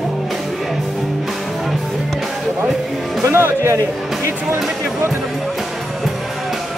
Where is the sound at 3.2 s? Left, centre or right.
Right.